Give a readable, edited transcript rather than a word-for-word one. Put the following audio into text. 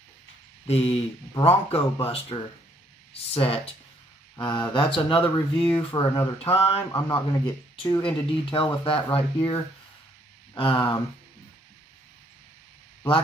The Broncobuster set. That's another review for another time. I'm not going to get too into detail with that right here. Black